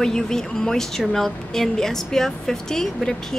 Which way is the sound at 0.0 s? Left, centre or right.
Centre.